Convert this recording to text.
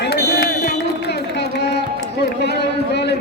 চমৎকার খাবার সে দলের।